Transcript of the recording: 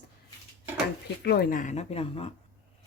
หั่นพริกโรยหน้าเนาะพี่น้องเนาะ